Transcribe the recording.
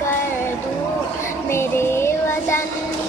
कर दूँ मेरे वतन।